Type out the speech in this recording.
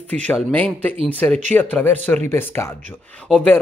Ufficialmente in Serie C attraverso il ripescaggio, ovvero.